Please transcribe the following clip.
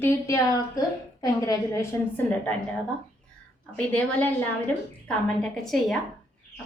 കിട്ടിയ ആൾക്ക് കൺഗ്രാജുലേഷൻസ് ഉണ്ട് കേട്ടോ എന്റെ വക. അപ്പോൾ ഇതേപോലെ എല്ലാവരും കമൻറ്റൊക്കെ ചെയ്യാം.